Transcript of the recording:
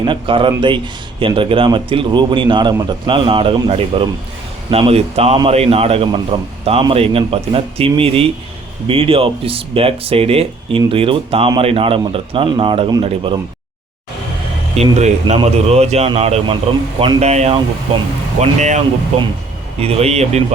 கரந்தை என்ற கிராமத்தில் ரூபிணி நாடக மன்றத்தினால் நாடகம் நடைபெறும். நமது தாமரை நாடக மன்றம், தாமரை எங்கன்னு பார்த்தீங்கன்னா திமிரி BDO office back சைடே இன்று இரவு தாமரை நாடக மன்றத்தினால் நாடகம் நடைபெறும். இன்று நமது ரோஜா நாடக மன்றம் கொண்டையாங்குப்பம் இது வை அப்படின்னு.